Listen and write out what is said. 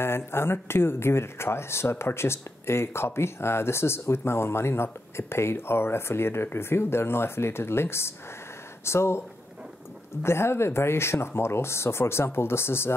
And I wanted to give it a try, so I purchased a copy. This is with my own money, not a paid or affiliated review. There are no affiliated links. So they have a variation of models. So for example, this is